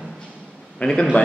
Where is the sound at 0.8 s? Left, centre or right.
Left.